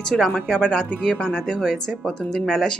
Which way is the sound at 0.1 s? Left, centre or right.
Centre.